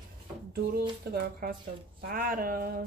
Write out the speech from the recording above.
Doodles to go across the bottom.